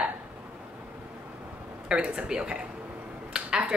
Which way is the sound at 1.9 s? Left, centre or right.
Right.